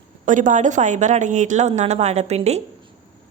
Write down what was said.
ഒരുപാട് ഫൈബർ അടങ്ങിയിട്ടുള്ള ഒന്നാണ് വാഴപ്പിണ്ടി.